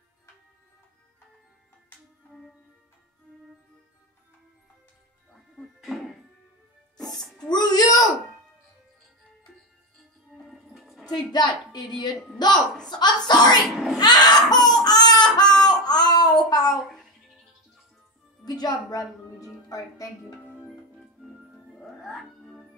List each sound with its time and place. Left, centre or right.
5.3 s music: centre
7.4 s a sound: left
10.5 s music: centre
11.1 s a woman's voice: left
13.9 s baby cry: left
18.4 s a woman's voice: left
21.2 s music: centre